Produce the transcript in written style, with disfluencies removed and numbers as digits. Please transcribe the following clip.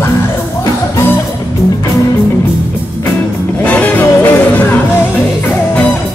Ain't no way.